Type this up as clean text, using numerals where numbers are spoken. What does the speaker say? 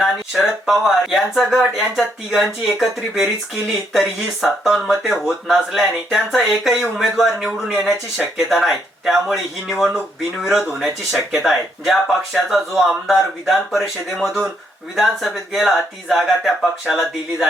आणि शरद पवार यांचा गट यांच्या तिघांची एकत्रित बेरीज केली तरीही 57 मते होत नसल्याने त्यांचा एकही उमेदवार निवडून येण्याची शक्यता नाही. त्यामुळे ही निवडणूक बिनविरोध होण्याची शक्यता आहे. ज्या पक्षाचा जो आमदार विधान परिषदेमधून विधानसभेत गेला, ती जागा त्या पक्षाला दिली.